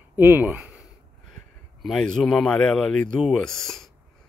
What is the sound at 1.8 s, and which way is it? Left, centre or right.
Speech, centre.